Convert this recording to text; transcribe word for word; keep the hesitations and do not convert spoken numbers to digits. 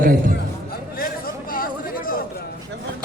ಆಯ್ತು.